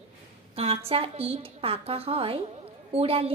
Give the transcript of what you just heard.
কাঁচা ইট পাকা হয় পোড়ালে।